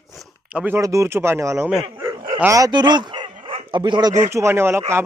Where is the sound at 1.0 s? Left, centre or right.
Right.